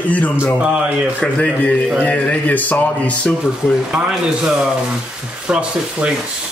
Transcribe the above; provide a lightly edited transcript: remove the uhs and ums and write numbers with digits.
Eat them though. Oh yeah, because they get soggy super quick. Mine is Frosted Flakes.